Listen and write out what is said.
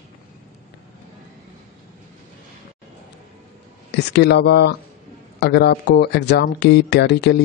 इसके अलावा अगर आपको एग्ज़ाम की तैयारी के लिए।